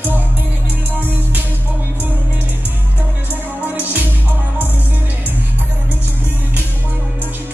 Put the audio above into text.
Fuck nigga needed on his place, but we put him in it. Stepping this record, running shit, all my walkers in it. I got a bitch in the kitchen, white on Gucci.